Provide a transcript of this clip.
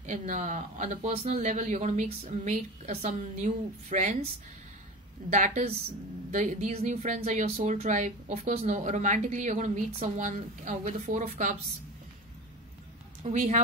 On a personal level, you're going to make some new friends. That is, these new friends are your soul tribe. Of course, no, romantically, you're going to meet someone with the Four of Cups. We have